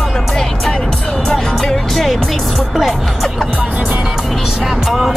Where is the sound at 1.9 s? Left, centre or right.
Centre.